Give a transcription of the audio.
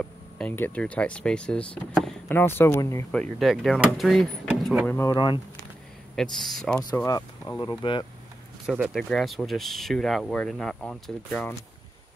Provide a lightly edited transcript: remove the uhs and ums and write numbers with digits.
And get through tight spaces. And also when you put your deck down on 3, that's what we mowed on, it's also up a little bit so that the grass will just shoot outward and not onto the ground.